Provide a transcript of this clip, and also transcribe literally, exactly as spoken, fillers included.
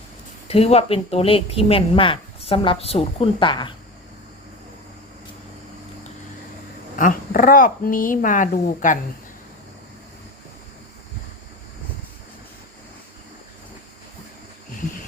ถือว่าเป็นตัวเลขที่แม่นมากสำหรับสูตรคุณตา อ่ะรอบนี้มาดูกัน